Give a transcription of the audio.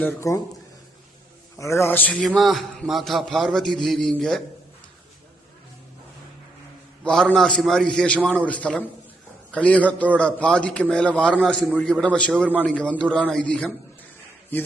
இருக்கும். அழகா ஆச்சரியமா மாதா பார்வதி தேவி இங்க. வாரணாசி மாதிரி விசேஷமான ஒரு ஸ்தலம். கலியுகத்தோட பாதிக்கு மேல வாரணாசி மூழ்கி விட சிவபெருமான் இங்க வந்துடுறான்னு ஐதீகம்.